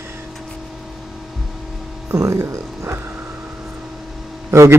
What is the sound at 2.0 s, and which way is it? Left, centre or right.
Music, right.